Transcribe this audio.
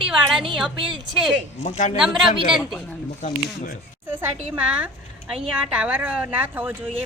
વાળાની અપીલ છે. નમ્ર વિનંતી. સોસાયટીમાં અહીંયા ટાવર ના થવો જોઈએ.